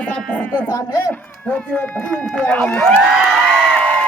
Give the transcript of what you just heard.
किसी के सामने, क्योंकि वो भीम की।